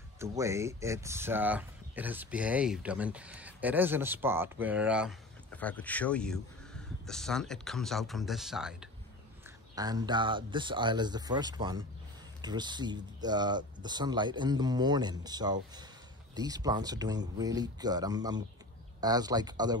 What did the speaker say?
The way it has behaved. I mean, it is in a spot where, if I could show you, the sun, it comes out from this side. And this aisle is the first one to receive the sunlight in the morning. So these plants are doing really good. I'm as like other.